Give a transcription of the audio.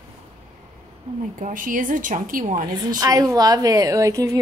Oh my gosh, she is a chunky one, isn't she? I love it. Like, if you